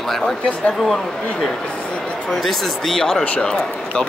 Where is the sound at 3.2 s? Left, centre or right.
Left.